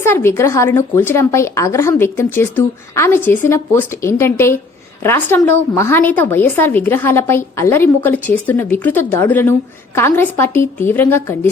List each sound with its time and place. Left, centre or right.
0.0 s a woman's voice: centre